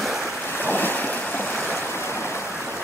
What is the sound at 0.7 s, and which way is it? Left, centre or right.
Waves, left.